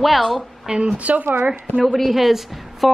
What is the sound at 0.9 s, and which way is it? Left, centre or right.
Speech, right.